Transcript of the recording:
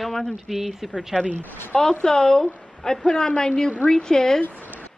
Don't want them to be super chubby. Also, I put on my new breeches.